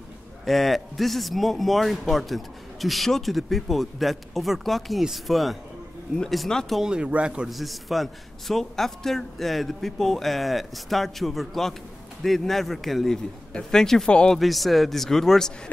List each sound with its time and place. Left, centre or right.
0.5 s a man's voice: centre
6.8 s a man's voice: centre
7.4 s a man's voice: centre